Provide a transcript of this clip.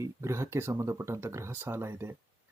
ಗೃಹಕ್ಕೆ ಸಂಬಂಧಪಟ್ಟಂಥ ಗೃಹ ಸಾಲ ಇದೆ.